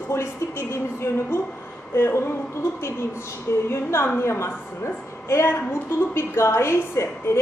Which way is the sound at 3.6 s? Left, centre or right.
Left.